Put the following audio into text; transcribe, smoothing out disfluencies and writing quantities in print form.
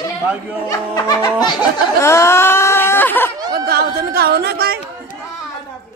भाग्यो। गाउँछन् gown कोही।